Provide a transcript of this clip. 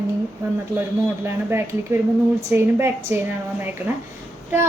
വന്നിട്ടുള്ള ഒരു മോഡലാണ്. ബാക്കിലേക്ക് വരുമ്പോൾ നൂൽ ചെയിനും ബാക്ക് ചെയിനാണ് വന്നേക്കണേ. ഒരു